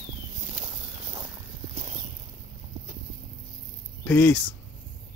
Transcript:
Peace.